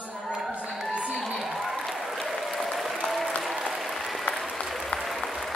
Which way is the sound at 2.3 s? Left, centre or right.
Centre.